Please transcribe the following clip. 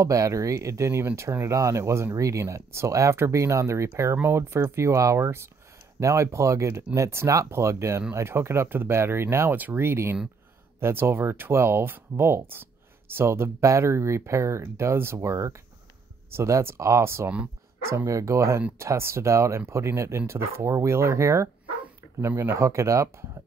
Battery, it didn't even turn it on. It wasn't reading it. So after being on the repair mode for a few hours, now I plug it, and it's not plugged in. I'd hook it up to the battery. Now it's reading that's over 12 volts. So the battery repair does work. So that's awesome. So I'm going to go ahead and test it out. I'm putting it into the four-wheeler here, and I'm going to hook it up.